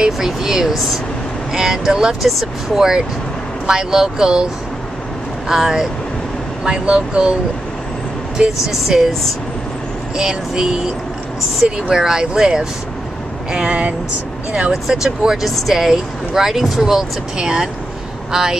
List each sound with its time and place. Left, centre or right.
0.0 s speech: centre
5.5 s speech: centre
8.4 s speech: centre
8.7 s speech: centre
10.1 s speech: centre
11.9 s speech: centre
13.7 s speech: right
14.7 s speech: centre